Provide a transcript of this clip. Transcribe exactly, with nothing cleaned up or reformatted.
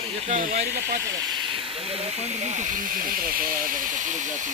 एका वायरीला पाच हजार. पंधरा सोळा हजाराच्या पुढे जाते.